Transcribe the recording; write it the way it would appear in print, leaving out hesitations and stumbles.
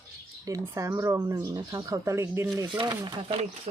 เด่น3รอง1นะคะ เขาตะเหล็กเด่นเหล็กร่องนะคะ ก็เหล็ก